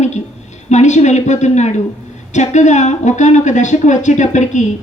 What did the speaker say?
మనిషి వెళ్ళిపోతున్నాడు. చక్కగా ఒకానొక దశకు వచ్చేటప్పటికి.